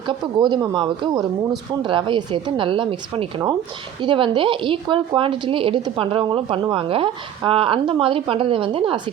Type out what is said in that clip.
Cup கோதுமை மாவுக்கு ஒரு 3 ஸ்பூன் ரவையை சேர்த்து நல்லா மிக்ஸ் பண்ணிக்கணும். இதை வந்து ஈக்குவல் குவான்டிட்டியில் எடுத்து பண்ணுறவங்களும் பண்ணுவாங்க. அந்த மாதிரி பண்ணுறதை வந்து நான்